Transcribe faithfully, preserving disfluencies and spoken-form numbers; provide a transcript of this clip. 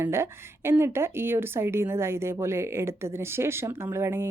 എന്നിട്ട് ഈ ഒരു സൈഡിൽ നിന്ന് ഇതേപോലെ എടുത്തതിന് ശേഷം നമ്മൾ വേണമെങ്കിൽ.